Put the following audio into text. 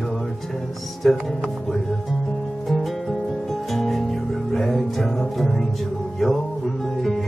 Your test of will. And you're a ragtop angel, you're made.